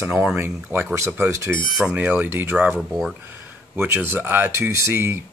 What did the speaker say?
And arming like we're supposed to from the LED driver board, which is the I2C.